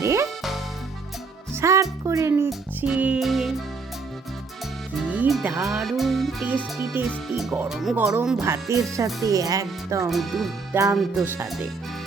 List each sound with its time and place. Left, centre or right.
0.0 s music: centre
1.5 s music: centre
5.0 s speech: centre
10.1 s speech: centre